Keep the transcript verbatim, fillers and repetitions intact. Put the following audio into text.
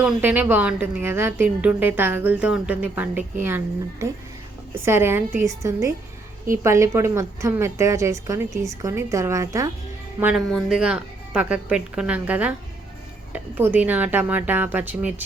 ఉంటేనే బాగుంటుంది కదా, తింటుంటే తగులుతూ ఉంటుంది పంటికి అంటే సరే అని తీస్తుంది. ఈ పల్లి పొడి మొత్తం మెత్తగా చేసుకొని తీసుకొని తర్వాత మనం ముందుగా పక్కకు పెట్టుకున్నాం కదా పుదీనా, టమాటా, పచ్చిమిర్చి.